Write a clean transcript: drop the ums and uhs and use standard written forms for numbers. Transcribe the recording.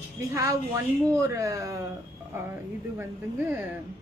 We have one more. இது வந்துங்க.